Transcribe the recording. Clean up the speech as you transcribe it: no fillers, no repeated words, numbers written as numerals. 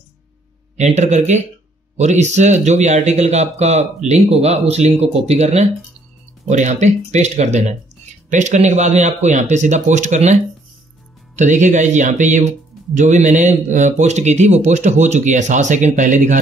Enter करके, और इस जो भी आर्टिकल का आपका लिंक होगा उस लिंक को कॉपी करना है और यहाँ पे पेस्ट कर देना है। पेस्ट करने के बाद में आपको यहाँ पे सीधा पोस्ट करना है। तो देखिए गाइज, यहाँ पे ये जो भी मैंने पोस्ट की थी वो पोस्ट हो चुकी है, 7 सेकंड पहले दिखा।